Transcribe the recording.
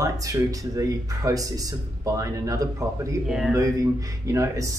Right through to the process of buying another property or moving, you know, as